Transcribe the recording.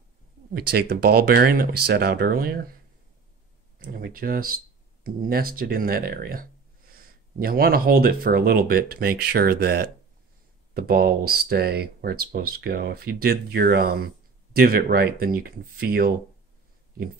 We take the ball bearing that we set out earlier and we just nest it in that area. You want to hold it for a little bit to make sure that the ball will stay where it's supposed to go. If you did your divot right, then you can feel